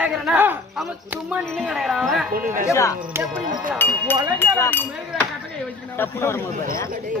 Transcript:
கேக்குறேன்னா, அவன் சும்மா நின்னு கிடக்குறான். அவன் எப்படி நிக்கிறான்? உலக கட்டகை வச்சுக்கணும். டப்புன்னு வரும்போது பாரு.